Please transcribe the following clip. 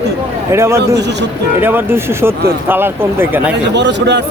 এটা আবার 270, এটা আবার 270, কালার কম দেখে নাকি? বড় ছোট আছে।